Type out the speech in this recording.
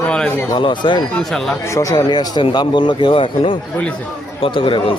ভালো আছেন? ইনশাল্লাহ। শশা নিয়ে আসছেন, দাম বললো কেউ এখনো? বলিছে। কত করে বলছে?